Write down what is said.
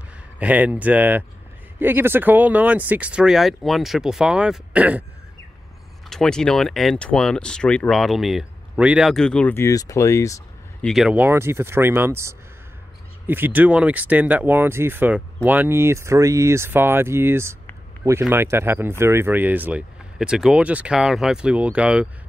And yeah, give us a call, 9638 1555, 29 Antoine Street, Rydalmere. Read our Google reviews, please. You get a warranty for 3 months. If you do want to extend that warranty for 1 year, 3 years, 5 years, we can make that happen very, very easily. It's a gorgeous car and hopefully we'll go